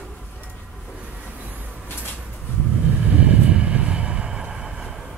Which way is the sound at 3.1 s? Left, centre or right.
Right.